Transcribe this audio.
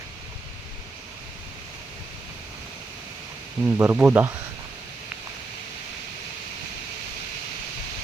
ಹಿಂಗೆ ಬರ್ಬೋದಾ?